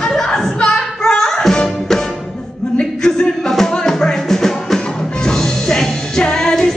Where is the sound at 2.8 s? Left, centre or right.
Centre.